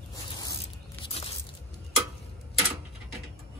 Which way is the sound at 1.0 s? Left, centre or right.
Left.